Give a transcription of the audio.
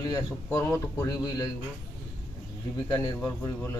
চলি আছোঁ, কৰ্মটো কৰিবই লাগিব জীৱিকা নিৰ্ভৰ কৰিবলৈ।